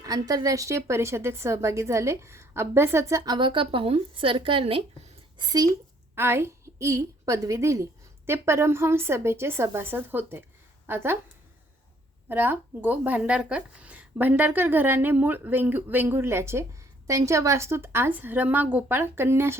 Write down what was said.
आंतरराष्ट्रीय परिषदेत सहभागी झाले. अभ्यासाचा आवाका पाहून सरकारने CIE पदवी दिली. ते परमहंस सभेचे सभासद होते. आता रा. गो. भांडारकर. भांडारकर घराणे मूळ वेंगुर्ल्याचे. त्यांच्या वास्तूत आज रमा गोपाळ कन्या.